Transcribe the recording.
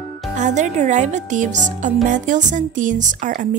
Other derivatives of methylxanthines are